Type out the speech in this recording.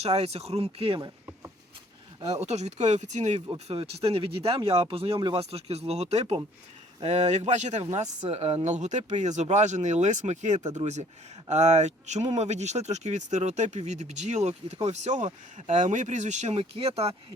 Лишаються хрумкими. Отож, від такої офіційної частини відійдемо, я познайомлю вас трошки з логотипом. Як бачите, в нас на логотипі є зображений лис Микита, друзі. Чому ми відійшли трошки від стереотипів, від бджілок і такого всього? Моє прізвище Микита.